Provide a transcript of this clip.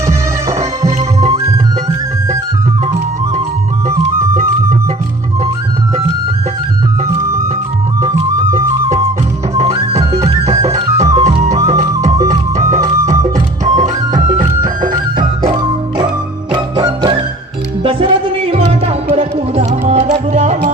దశరథుని మాట కొరకు రామ రఘురామ.